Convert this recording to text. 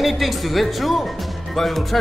Many things to get through, but we'll try.